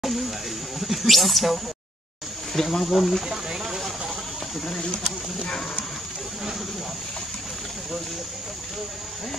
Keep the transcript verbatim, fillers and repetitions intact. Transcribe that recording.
អ្នកបងប្អូន។